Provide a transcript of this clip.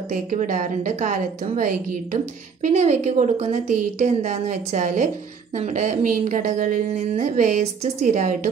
പുറത്തേക്ക് വിടാറുണ്ട്, കാലത്തും വൈകിട്ടും. പിന്നെ ഇവയ്ക്ക് കൊടുക്കുന്ന തീറ്റ എന്താണെന്ന് വെച്ചാൽ നമ്മുടെ മീൻ കടകളിൽ നിന്ന് വേസ്റ്റ് സ്ഥിരമായിട്ട്.